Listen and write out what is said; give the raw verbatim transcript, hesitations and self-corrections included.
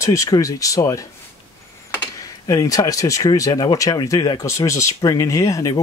Two screws each side. And you can take those two screws out. Now watch out when you do that, because there is a spring in here and it will